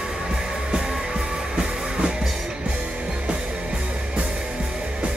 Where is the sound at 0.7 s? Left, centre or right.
Centre.